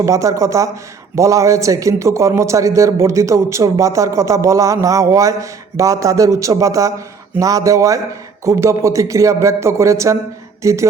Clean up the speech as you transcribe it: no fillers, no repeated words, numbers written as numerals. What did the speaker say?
ভাতার কথা বলা হয়েছে, কিন্তু কর্মচারীদের বর্ধিত উৎসব ভাতার কথা বলা না হওয়ায় বা তাদের উৎসব ভাতা না দেওয়ায় ক্ষুব্ধ প্রতিক্রিয়া ব্যক্ত করেছেন তৃতীয়।